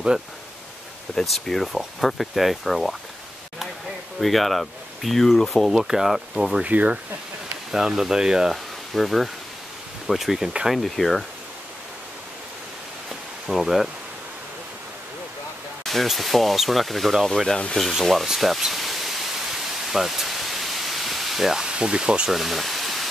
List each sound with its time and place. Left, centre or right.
1.2 s speech: centre
4.2 s speech: centre
6.6 s speech: right
7.7 s speech: centre
8.9 s speech: centre
13.5 s speech: centre
15.8 s speech: centre
18.6 s pink noise: centre
22.4 s pink noise: centre